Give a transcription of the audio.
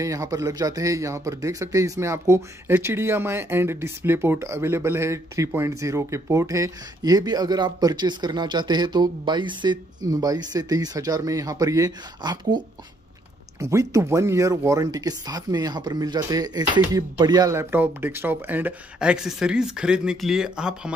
यहाँ पर लग जाते हैं। यहाँ पर देख सकते हैं इसमें आपको HDMI and display port available है, 3.0 के पोर्ट है। ये भी अगर आप परचेस करना चाहते हैं तो 22 से 23 हज़ार में यहाँ पर ये आपको with 1 year warranty के साथ में यहाँ पर मिल जाते हैं। ऐसे ही बढ़िया laptop, desktop and accessories खरीदने के लिए आप हमारे।